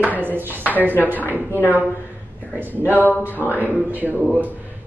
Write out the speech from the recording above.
Because it's just, there's no time, you know? There is no time to